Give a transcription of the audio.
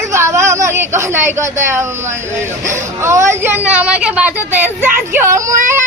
বাবা আমাকে কথায় কথায় অপমান করে, ওর জন্য আমাকে বাঁচাতে এসেছে। আজকে ও মরে।